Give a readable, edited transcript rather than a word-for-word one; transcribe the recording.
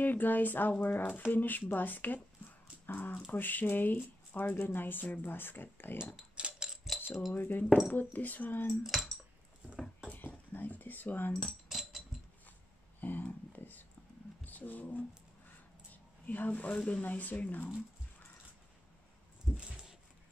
Here guys, our finished basket, crochet organizer basket. Ayan. So we're going to put this one like this one and this one. So we have organizer now.